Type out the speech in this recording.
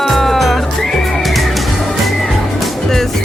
To jest